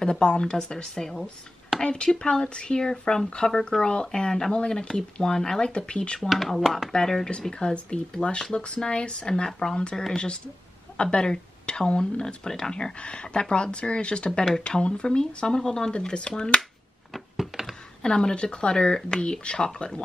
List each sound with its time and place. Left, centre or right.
0.0 s speech: left
1.8 s speech: left
6.2 s speech: centre
6.9 s speech: centre
17.4 s a sound: centre
18.0 s speech: left